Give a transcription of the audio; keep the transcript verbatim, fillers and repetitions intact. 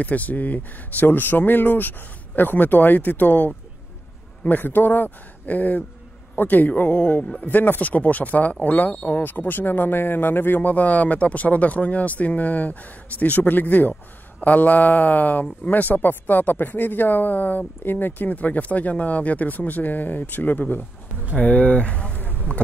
Επίθεση σε όλους τους ομίλους. Έχουμε το αήττητο μέχρι τώρα. Ε, okay, ο, δεν είναι αυτός ο σκοπός αυτά όλα. Ο σκοπός είναι να, να ανέβει η ομάδα μετά από σαράντα χρόνια στην, στη Super League δύο. Αλλά μέσα από αυτά τα παιχνίδια είναι κίνητρα για αυτά για να διατηρηθούμε σε υψηλό επίπεδο. Ε,